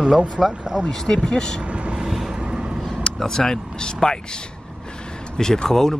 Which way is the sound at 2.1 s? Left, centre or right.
Centre.